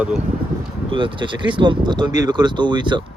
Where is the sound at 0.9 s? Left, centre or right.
Centre.